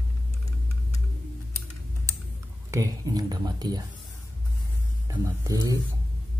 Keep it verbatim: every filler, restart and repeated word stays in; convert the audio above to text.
Oke, ini udah mati ya, udah mati.